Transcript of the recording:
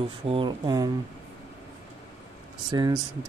4 ohm. Since